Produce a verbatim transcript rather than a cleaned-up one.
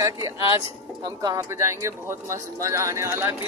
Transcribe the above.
कि आज हम कहाँ पे जाएंगे, बहुत मस्त मजा आने वाला है।